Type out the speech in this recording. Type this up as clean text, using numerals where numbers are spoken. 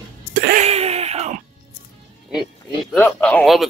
Damn. Yep, I don't love it.